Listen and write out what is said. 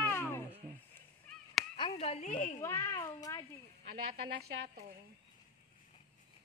Ang galing! Wow, magic! Ano ata na siya to?